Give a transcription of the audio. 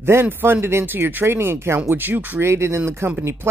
Then fund it into your trading account, which you created in the company